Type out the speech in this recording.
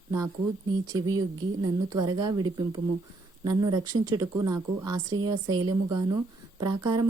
నాకు నీ చెవియొగ్గి నన్ను త్వరగా విడిపింపుము. నన్ను రక్షించుటకు నాకు ఆశ్రయశైలముగాను ప్రాకారము.